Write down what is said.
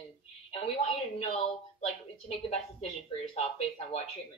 And we want you to know, like, to make the best decision for yourself based on what treatment.